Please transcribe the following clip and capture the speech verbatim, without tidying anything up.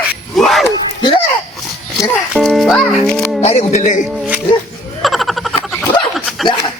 কিরে কিরে বাইরে উঠলে।